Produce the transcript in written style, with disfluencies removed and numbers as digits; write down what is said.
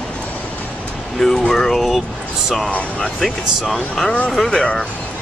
New World Song. I think it's Song. I don't know who they are.